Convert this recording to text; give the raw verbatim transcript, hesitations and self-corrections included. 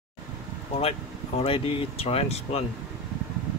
Alright, already transplant.